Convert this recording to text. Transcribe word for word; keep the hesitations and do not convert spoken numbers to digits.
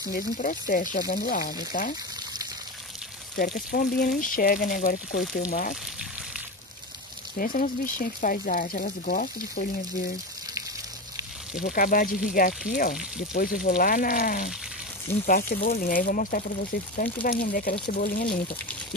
Mesmo processo, jogando água, tá? Espero que as pombinhas não enxerguem, né? Agora que eu cortei o mato. Pensa nas bichinhas que faz arte, elas gostam de folhinha verde. Eu vou acabar de irrigar aqui, ó. Depois eu vou lá na limpar a cebolinha. Aí eu vou mostrar pra vocês o tanto que vai render aquela cebolinha limpa.